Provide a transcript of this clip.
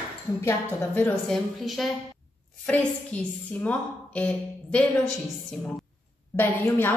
Un piatto davvero semplice, freschissimo e velocissimo. Bene, io mi auguro.